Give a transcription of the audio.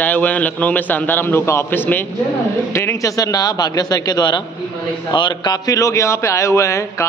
आए हुए हैं लखनऊ में शानदार हम लोग का ऑफिस में ट्रेनिंग सेशन रहा भागीरथ सर के द्वारा और काफ़ी लोग यहाँ पे आए हुए हैं।